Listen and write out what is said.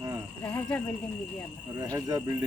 ರೆಹಜಾ building ಇದೆಯಲ್ಲ. ರೆಹಜಾ building.